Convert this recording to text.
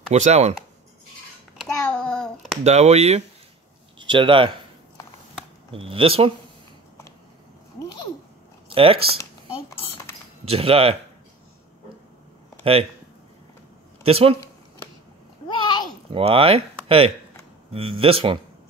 What's that one? W. W. Jedediah. This one? B. X? H. Jedediah. Hey. This one? Y. Y. Hey. This one.